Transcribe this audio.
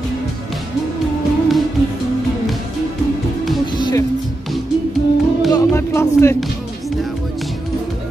Oh shit. Look at my plastic.